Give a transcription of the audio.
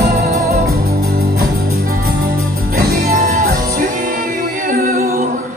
Baby, I dream you.